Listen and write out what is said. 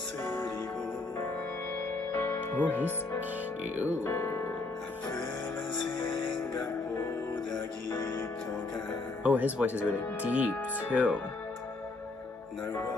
Oh, he's cute. Oh, his voice is really deep too.